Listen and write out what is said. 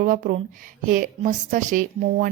वापरून हे मस्त असे मऊ.